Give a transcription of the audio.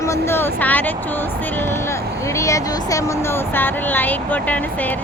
ముందు ఒకసారి చూసి, వీడియో చూసే ముందు ఒకసారి లైక్ కొట్టండి, షేర్.